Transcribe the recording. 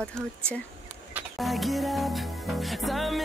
কথা হচ্ছে।